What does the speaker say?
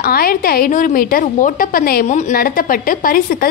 1500 metre ஓட்டப்பந்தயமும் நடத்தப்பட்டு பரிசுகள்.